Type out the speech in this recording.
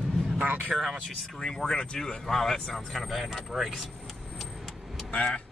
I don't care how much you scream, we're gonna do it. Wow, that sounds kind of bad, my brakes.